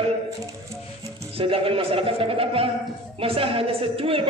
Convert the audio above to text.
Sedangkan masyarakat dapat apa? Masa hanya secuil.